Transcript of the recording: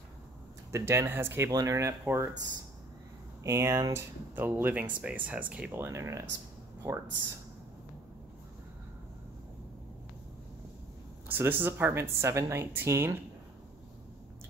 The den has cable and internet ports, and the living space has cable and internet ports. So this is apartment 719.